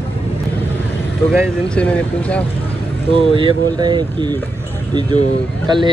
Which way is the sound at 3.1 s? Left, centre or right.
Centre.